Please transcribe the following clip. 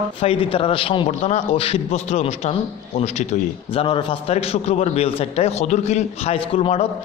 ফাইয়্যে দে ইতারারে সংবর্ধনা ও শীতবস্ত্র অনুষ্ঠান অনুষ্ঠিত অইয়ে। জানুয়ারির 5 তারিখ শুক্রবার বিয়েল 4টায় কধুরখীল হাই স্কুল মাঠত।